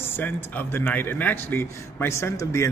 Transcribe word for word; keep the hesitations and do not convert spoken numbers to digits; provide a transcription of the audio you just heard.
Scent of the night, and actually my scent of the